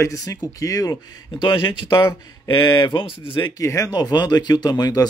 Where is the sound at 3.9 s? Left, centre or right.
Left.